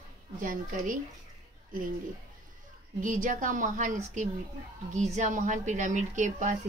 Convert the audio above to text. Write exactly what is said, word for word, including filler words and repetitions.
जानकारी लेंगे। गीजा का महान इसके गीजा महान पिरामिड के पास।